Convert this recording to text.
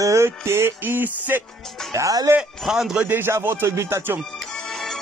ETIC. Allez prendre déjà votre glutathione.